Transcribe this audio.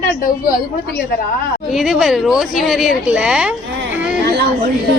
Tau அது கூட தெரியாதடா. இது பாரு, ரோசி மாதிரியே இருக்குல்ல.